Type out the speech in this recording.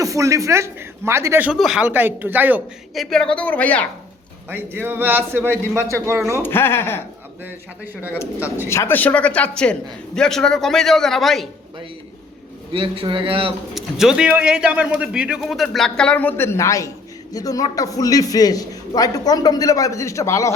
Fully fresh, মাদিটা শুধু হালকা একটু। যাই হোক, এই পেয়ারা কত করে ভাইয়া? ভাই যেভাবে আছে ভাই ডিম বাচ্চা করানো। হ্যাঁ হ্যাঁ হ্যাঁ আপনি 2700 টাকা চাচ্ছি। 2700 টাকা চাচ্ছেন, 200-100 টাকা কমিয়ে দেওয়া যায় না ভাই? ভাই 200-100 টাকা। যদিও এই দামের মধ্যে ভিডিও কবুতর ব্ল্যাক কালার মধ্যে নাই, যেহেতু নটটা ফুললি ফ্রেশ, তো একটু কম টম দিলে ভাই জিনিসটা ভালো।